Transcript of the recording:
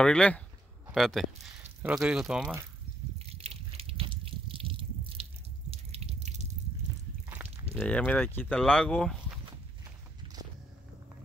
Abrirle? Espérate. Es lo que dijo tu mamá. Y allá mira, aquí está el lago.